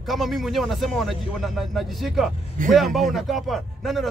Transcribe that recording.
Kama mimi mwenyewe wanasema najishika, wewe ambao unakaa hapa nani?